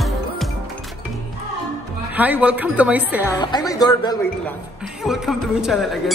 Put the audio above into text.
Hi, welcome to my cell. Ay, may doorbell. Wait lang. Welcome to my channel again.